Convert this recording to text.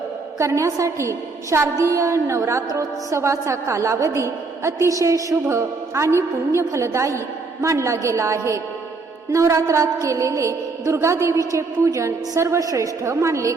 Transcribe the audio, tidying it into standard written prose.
करण्यासाठी शारदीय नवरात्रोत्सवाचा कालावधी अतिशय शुभ आणि पुण्यफलदायी मानला गेला आहे. नवरात्रात केलेले दुर्गादेवीचे पूजन सर्वश्रेष्ठ मानले.